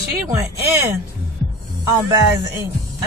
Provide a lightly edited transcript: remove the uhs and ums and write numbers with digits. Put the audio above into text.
She went in on Bags of Ink.